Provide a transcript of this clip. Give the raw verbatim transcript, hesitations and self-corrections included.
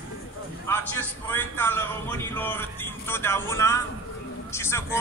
Acest proiect al românilor dintotdeauna și să